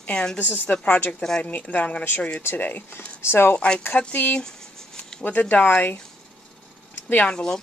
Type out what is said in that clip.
And this is the project that I'm going to show you today. So I cut with the die the envelope.